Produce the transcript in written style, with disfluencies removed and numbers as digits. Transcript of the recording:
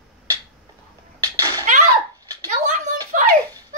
Ah! Now I'm on fire!